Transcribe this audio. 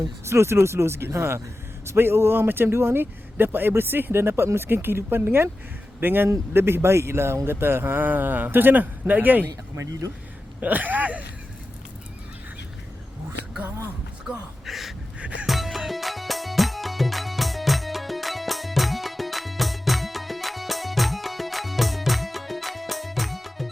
Slow, slow, slow sikit. Ha. Supaya orang-orang macam diorang ni dapat air bersih dan dapat meneruskan kehidupan dengan lebih baik lah orang kata. Ha. Tu macam mana? Nak lagi air? Aku mandi dulu. Oh, segar mah, segar.